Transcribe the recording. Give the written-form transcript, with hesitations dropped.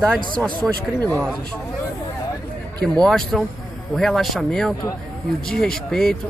São ações criminosas que mostram o relaxamento e o desrespeito.